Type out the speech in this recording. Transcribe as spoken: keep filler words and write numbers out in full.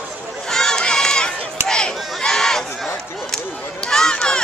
That was his ninth too, I believe, wasn't it?